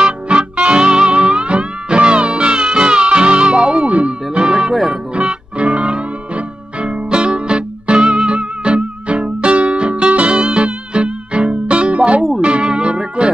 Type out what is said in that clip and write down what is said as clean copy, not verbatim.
Baúl de los recuerdos. Baúl de los recuerdos.